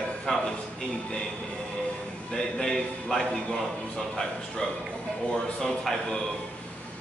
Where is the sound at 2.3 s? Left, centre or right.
Centre.